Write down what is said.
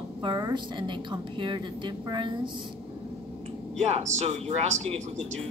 First and then compare the difference? Yeah, so you're asking if we could do